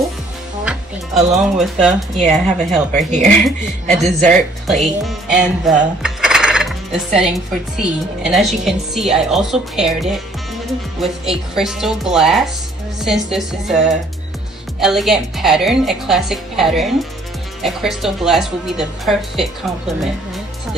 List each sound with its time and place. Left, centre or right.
1.3 s speech: centre
3.1 s a man's voice: right
3.4 s speech: centre
3.9 s a man's voice: right
4.6 s speech: centre